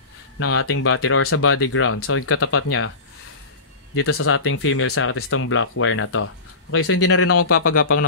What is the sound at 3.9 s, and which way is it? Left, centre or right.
Speech, left.